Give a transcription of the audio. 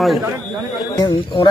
ওরা।